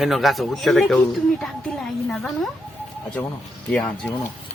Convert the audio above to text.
গাছ উঠতে কেউ। তুমি ডাক দিলে আই না জানো। আচ্ছা শোনো, টিয়া আনছি শোনো।